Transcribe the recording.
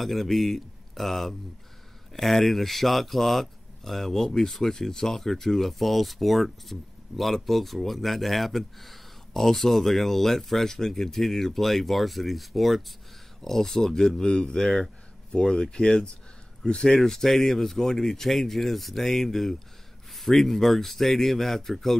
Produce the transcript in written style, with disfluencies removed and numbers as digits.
Going to be adding a shot clock. I won't be switching soccer to a fall sport. A lot of folks were wanting that to happen. Also, they're going to let freshmen continue to play varsity sports. Also a good move there for the kids. Crusader Stadium is going to be changing its name to Friedenberg Stadium after Coach